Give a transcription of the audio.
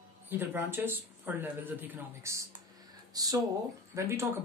either branches or levels of economics. So when we talk